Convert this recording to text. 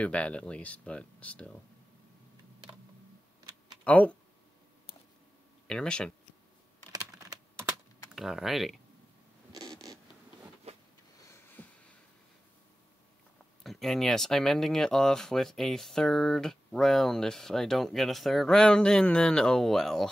Too bad, at least, but still. Oh! Intermission. Alrighty. And yes, I'm ending it off with a third round. If I don't get a third round in, then oh well.